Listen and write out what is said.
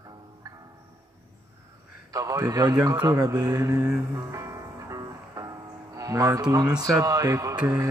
Te voglio ancora bene, ma tu non sai perché.